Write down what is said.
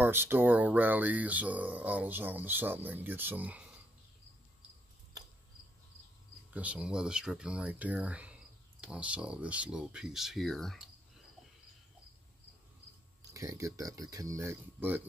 Store, O'Reilly's, AutoZone or something, and get some weatherstripping right there. Also, this little piece here. Can't get that to connect, but